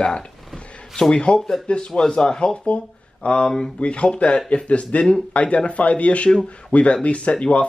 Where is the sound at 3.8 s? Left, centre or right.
Left.